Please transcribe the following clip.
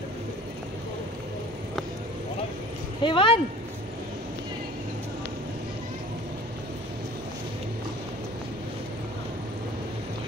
Hewan.